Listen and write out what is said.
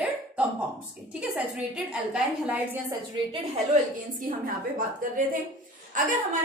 Compounds के, ठीक है। Saturated alkyl halides या saturated halo alkanes की हम यहाँ पे बात कर रहे थे। अगर हमारे